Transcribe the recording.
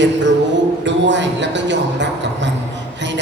ยนรู้ด้วยแล้วก็ยอมรับกับมันให้